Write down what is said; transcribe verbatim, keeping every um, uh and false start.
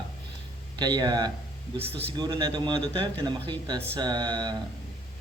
Kaya gusto siguro na itong mga Duterte na makita sa